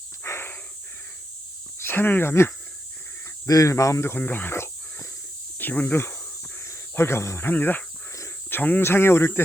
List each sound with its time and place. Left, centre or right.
0.3 s a sound: left
1.8 s speech: left
3.4 s speech: left
4.2 s a sound: left
5.5 s speech: left
6.6 s cricket: left
7.5 s speech: left